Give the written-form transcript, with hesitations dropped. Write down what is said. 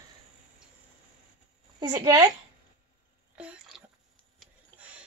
Is it good?